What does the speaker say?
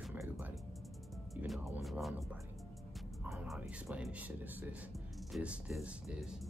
From everybody, even though I wasn't around nobody. I don't know how to explain this shit. It's this.